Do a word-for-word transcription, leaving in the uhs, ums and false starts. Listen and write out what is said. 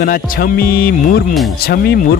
Chami Murmu Chami Murmu.